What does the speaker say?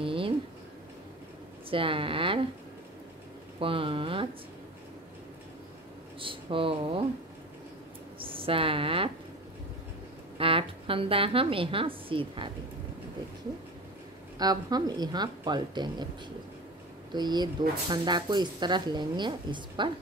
3 4 5 6 7 8 फंदा हम यहाँ सीधा देंगे। देखिए अब हम यहाँ पलटेंगे फिर, तो ये दो फंदा को इस तरह लेंगे, इस पर।